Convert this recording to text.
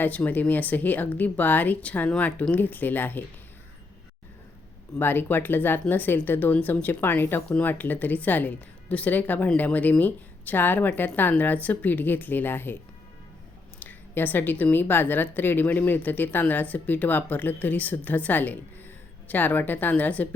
बॅचमध्ये मी असं हे अगदी बारीक छान वाटून घेतलेलं आहे. बारीक वाटलं जात नसेल तर 2 चमचे पाणी टाकून वाटलं तरी चालेल. दुसऱ्या एका भांड्यामध्ये मी 4 वाट्या तांदळाचं पीठ घेतलेलं आहे. यासाठी तुम्ही बाजारात रेडीमेड मिळतं ते तांदळाचं पीठ वापरलं तरीसुद्धा चालेल. 4 वाट्या तांदळाचं.